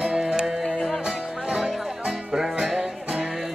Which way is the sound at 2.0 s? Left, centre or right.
Centre.